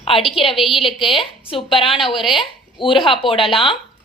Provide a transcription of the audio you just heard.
அடிக்கிற வெயிலுக்கு சூப்பரான ஒரு ஊறுகாய் போடலாம்.